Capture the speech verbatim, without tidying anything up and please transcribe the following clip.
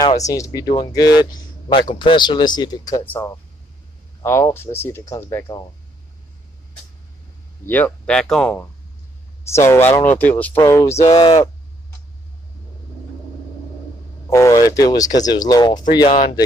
It seems to be doing good. My compressor, let's see if it cuts off. Off. Let's see if it comes back on. Yep, back on. So I don't know if it was froze up or if it was 'cause it was low on Freon. The